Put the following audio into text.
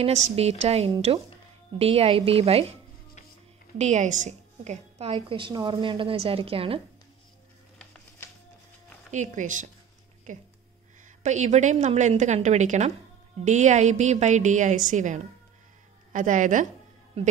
Minus beta into dIB by dIC. Okay, അപ്പോൾ ആ equation ഓർമ്മയുണ്ടെന്ന് വിചാരിക്കുകയാണ്, ഈ ഇക്വേഷൻ. ഓക്കെ, അപ്പോൾ ഇവിടെയും നമ്മൾ എന്ത് കണ്ടുപിടിക്കണം? dIB by dIC വേണം. അതായത്